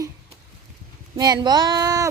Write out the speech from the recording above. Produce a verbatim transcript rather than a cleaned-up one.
แม่นบ่?